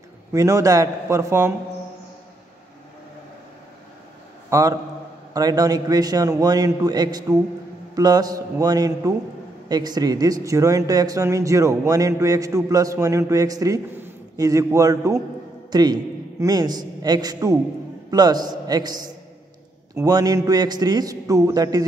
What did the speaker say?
We know that perform or write down equation 1 into x2 plus 1 into x3. This 0 into x1 means 0, 1 into x2 plus 1 into x3 is equal to 3, means x2 plus x1 into x3 is 2, that is.